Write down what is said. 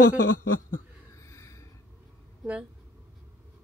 な。